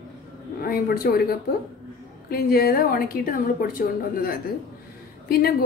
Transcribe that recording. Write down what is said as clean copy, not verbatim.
വാങ്ങി പൊടിച്ച് 1 cup clean ചെയ്ത് ഉണക്കിയിട്ട് നമ്മൾ പൊടിച്ചു കൊണ്ടുവന്നത് അത്. പിന്നെ.